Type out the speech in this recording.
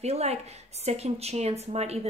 Feel like second chance might even